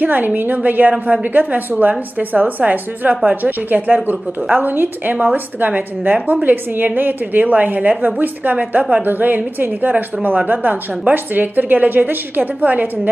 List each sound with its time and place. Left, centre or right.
0.0 s a woman's voice: right